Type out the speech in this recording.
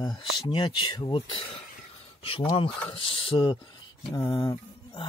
Снять вот шланг с